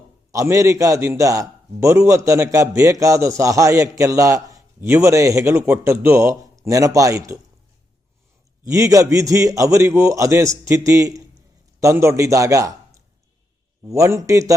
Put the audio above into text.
ಅಮೇರಿಕಾದಿಂದ ಬರುವ ತನಕ ಬೇಕಾದ ಸಹಾಯಕ್ಕೆಲ್ಲ ಇವರೇ ಹೆಗಲು ಕೊಟ್ಟದ್ದು ನೆನಪಾಯಿತು. ಈಗ ವಿಧಿ ಅವರಿಗೂ ಅದೇ ಸ್ಥಿತಿ ತಂದೊಡ್ಡಿದಾಗ ಒಂಟಿತನ.